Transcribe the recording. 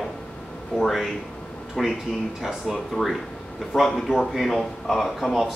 For a 2018 Tesla 3. The front and the door panel come off.